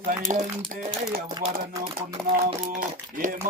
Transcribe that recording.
సై అంటే ఎవ్వరనుకున్నావు? ఏమ.